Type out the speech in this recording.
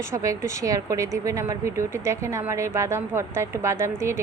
সবাই একটু শেয়ার করে দিবেন আমার ভিডিওটি। দেখেন আমার এই বাদাম ভর্তা একটু বাদাম দিয়ে।